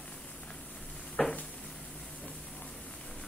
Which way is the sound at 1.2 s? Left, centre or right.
Centre.